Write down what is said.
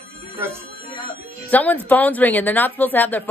Chris. Someone's phone's ringing. They're not supposed to have their phone.